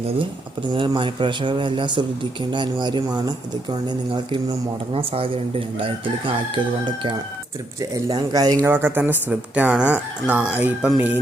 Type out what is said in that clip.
അപ്പോൾ നിങ്ങൾ മാന്യപ്രേക്ഷകരെല്ലാം ശ്രദ്ധിക്കേണ്ട അനിവാര്യമാണ്. ഇതൊക്കെ ഉണ്ടെങ്കിൽ നിങ്ങൾക്ക് ഇന്ന് മുടങ്ങാൻ സാധ്യതയുണ്ട് 2000-ലേക്ക് ആക്കിയത് കൊണ്ടൊക്കെയാണ്. സ്ക്രിപ്റ്റ് എല്ലാ കാര്യങ്ങളൊക്കെ തന്നെ സ്ക്രിപ്റ്റാണ്. ഇപ്പം മെയിൻ.